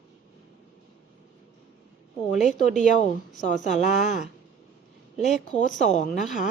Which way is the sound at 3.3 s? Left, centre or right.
Left.